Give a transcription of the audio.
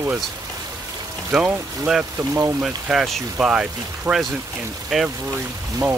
Was don't let the moment pass you by. Be present in every moment.